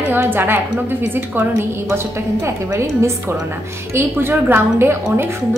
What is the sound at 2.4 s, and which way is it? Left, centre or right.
Speech, right.